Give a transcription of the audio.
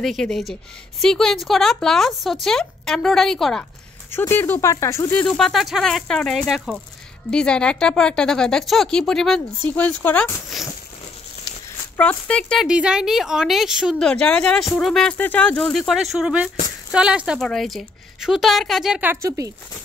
দেখিয়ে দেয় যে সিকোয়েন্স করা প্লাস হচ্ছে এমব্রয়ডারি করা সুতির দুপাট্টা, সুতির দুপাট্টা ছাড়া একটাও নেই। দেখো ডিজাইন একটার পর একটা দেখো, দেখছো কি পরিমাণ সিকোয়েন্স করা। প্রত্যেকটা ডিজাইনই অনেক সুন্দর। যারা যারা শোরুমে আসতে চাও জলদি করে শোরুমে চলে আসতে পারো। এই যে সুতার কাজের কারচুপি।